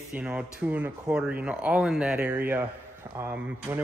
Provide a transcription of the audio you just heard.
You know, 2 1/4, you know, all in that area. When it